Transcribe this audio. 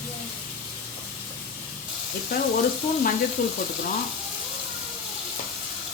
இப்போ ஒரு ஸ்பூன் மஞ்சத்தூள் போட்டுக்கிறோம்.